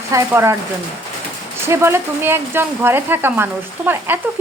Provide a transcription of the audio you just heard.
বাসায় পরার জন্য। সে বলে, তুমি একজন ঘরে থাকা মানুষ, তোমার এত।